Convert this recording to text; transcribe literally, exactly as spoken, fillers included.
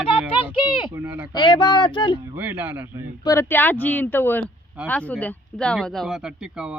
चल की. कोणाला काय ए बाळा, चल. म्हणायचं नाही. होय लाला साहेब. परत ते आजी येईन तवर. असू द्या, जावा जावा. निघतो आता टिकावा.